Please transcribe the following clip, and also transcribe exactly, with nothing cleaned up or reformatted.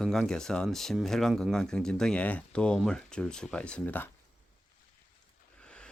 건강 개선, 심혈관 건강 증진 등에 도움을 줄 수가 있습니다.